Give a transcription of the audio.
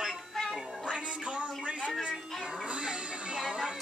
Like race car racers?